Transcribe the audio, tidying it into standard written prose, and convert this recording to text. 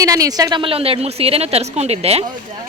ನಾನು ಇನ್ಸ್ಟಾಗ್ರಾಮಲ್ಲಿ ಒಂದು ಎರಡು ಮೂರು ಸೀರೆನೂ ತರಿಸ್ಕೊಂಡಿದ್ದೆ.